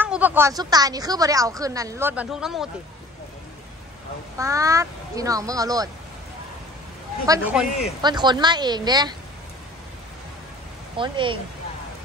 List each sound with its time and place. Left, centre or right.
0.0 s speech: centre
4.4 s speech: centre
7.2 s a man's voice: centre
11.0 s speech: centre